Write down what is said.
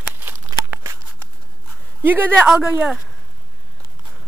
You go there, I'll go here.